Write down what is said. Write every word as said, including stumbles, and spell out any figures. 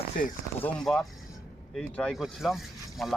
শেষ প্রথমবার এই ট্রাই করছিলাম। আমার।